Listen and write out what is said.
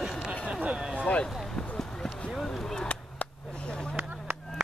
Slide.